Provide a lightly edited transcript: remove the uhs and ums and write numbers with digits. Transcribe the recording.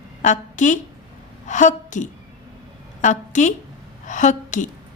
ಅಕ್ಕಿ ಹಕ್ಕಿ, ಅಕ್ಕಿ ಹಕ್ಕಿ.